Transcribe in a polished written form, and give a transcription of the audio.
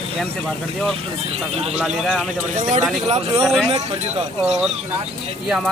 Camp से बाहर कर दिया और पुलिस प्रशासन को बुला लिया गया। हमें जबरदस्ती बुलाने की कोशिश कर रहे हैं और ये हमारा।